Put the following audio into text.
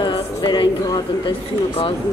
Ստվերային գյուղատնտեսությունը կազմում։